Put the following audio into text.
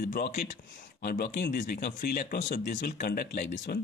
Block it. On blocking, this become free electrons, so this will conduct like this one.